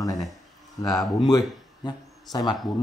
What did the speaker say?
Này này là 40 nhé, size mặt 40.